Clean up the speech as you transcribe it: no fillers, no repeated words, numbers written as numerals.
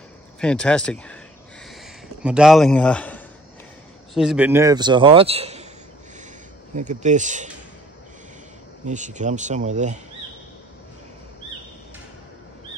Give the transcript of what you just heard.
Fantastic. My darling, she's a bit nervous of heights. Look at this. Here she comes somewhere there.